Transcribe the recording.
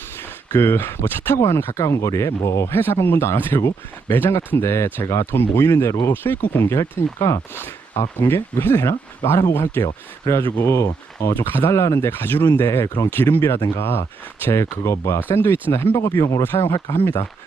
그 뭐 차 타고 가는 가까운 거리에 뭐 회사 방문도 안 해도 되고 매장 같은데 제가 돈 모이는 대로 수익금 공개할 테니까, 아, 공개? 이거 해도 되나? 알아보고 할게요. 그래가지고 좀 가달라는데 가주는데 그런 기름비라든가 제 그거 뭐야 샌드위치나 햄버거 비용으로 사용할까 합니다.